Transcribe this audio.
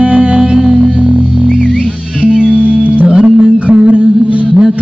Dorme ancora la.